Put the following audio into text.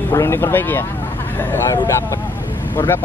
Belum diperbaiki ya? Baru dapat. Baru dapat.